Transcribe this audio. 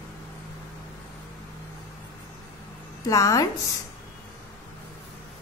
Plants.